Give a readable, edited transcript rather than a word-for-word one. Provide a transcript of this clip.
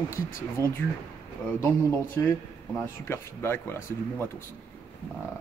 Kits vendus dans le monde entier. On a un super feedback, voilà, c'est du bon matos.